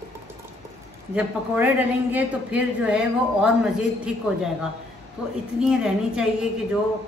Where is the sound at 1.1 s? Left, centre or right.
Centre.